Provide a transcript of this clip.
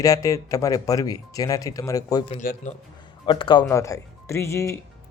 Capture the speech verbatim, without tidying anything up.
નિરાંતે તમારે ભરવી, જેનાથી તમારે કોઈ પણ જાતનો અટકાવ ન થાય. ત્રીજી.